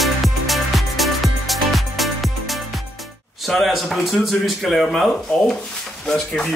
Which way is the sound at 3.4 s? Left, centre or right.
Centre.